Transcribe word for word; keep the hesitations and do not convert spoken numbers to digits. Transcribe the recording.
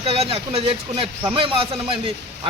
కానీ హక్కున చేర్చుకునే సమయం ఆసనమైంది.